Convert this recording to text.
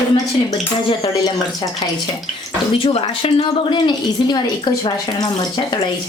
ઘરમાં છે ને બધા જ આ તળેલા મરચાં ખાય છે, તો બીજું વાસણ ન બગડે ને ઇઝીલી મારે એક જ વાસણમાં મરચાં તળાઈ.